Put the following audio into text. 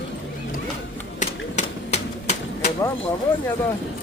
Eh ben, bravo Niada.